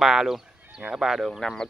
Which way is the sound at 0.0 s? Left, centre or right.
Centre.